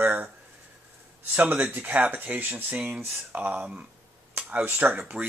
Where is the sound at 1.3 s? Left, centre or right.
Right.